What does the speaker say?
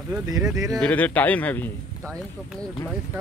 धीरे धीरे धीरे धीरे टाइम है अभी, टाइम को अपने यूटिलाइज कर।